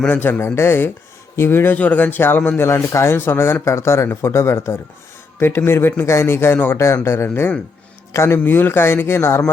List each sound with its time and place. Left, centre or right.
0.1 s speech: left
1.8 s a man's voice: left
2.6 s speech: left